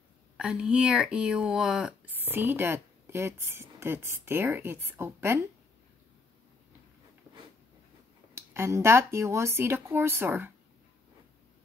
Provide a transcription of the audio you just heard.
And here you will see that it's there, it's open. And that you will see the cursor.